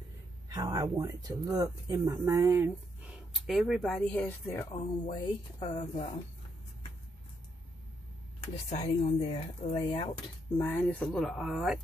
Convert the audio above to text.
How I want it to look in my mind. Everybody has their own way of deciding on their layout. Mine is a little odd.